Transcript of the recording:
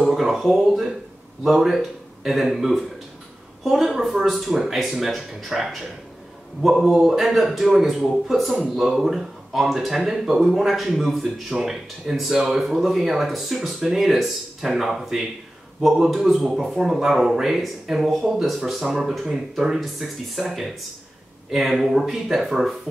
We're going to hold it, load it, and then move it. Hold it refers to an isometric contraction. What we'll end up doing is we'll put some load on the tendon, but we won't actually move the joint. And so if we're looking at like a supraspinatus tendinopathy, what we'll do is we'll perform a lateral raise and we'll hold this for somewhere between 30 to 60 seconds. And we'll repeat that for